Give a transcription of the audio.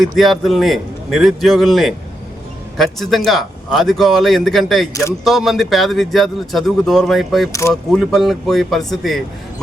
విద్యార్థుల్ని, నిరుద్యోగుల్ని ఖచ్చితంగా ఆదుకోవాలి. ఎందుకంటే ఎంతోమంది పేద విద్యార్థులు చదువుకు దూరం అయిపోయి కూలి పనులకు పోయే పరిస్థితి.